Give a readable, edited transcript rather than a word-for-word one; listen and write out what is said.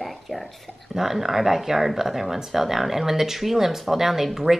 Backyard fell. Not in our backyard, but other ones fell down. And when the tree limbs fall down, they break.